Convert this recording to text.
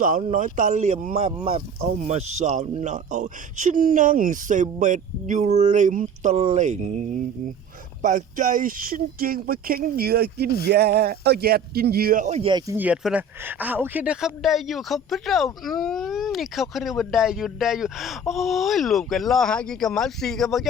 สาวน้อยตาเหลี่ยมแมบแมบ เอามาสาวน้อย เอา ฉันนั่งใส่เบ็ดอยู่ริมตลิ่ง แปลกใจฉันจริงปลาเข็งเหยื่อกินแหย่ เอาแหยดกินเหยื่อ โอ้ย แหย่กินเหยียดพะนะ โอเคนะครับ ได้อยู่ครับพี่น้อง นี่ครับเขาเรียกว่าได้อยู่ ได้อยู่ โอ้ย รวมกันล่อหากินกับหมาสี่กับบัก